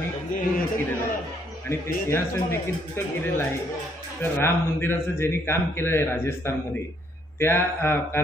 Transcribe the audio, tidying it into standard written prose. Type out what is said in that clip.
पूर्ण केलेलं आहे. आणि ते सिंहासन देखील कुठं केलेलं आहे, तर राम मंदिराचं ज्यांनी काम केलं आहे राजस्थानमध्ये त्या.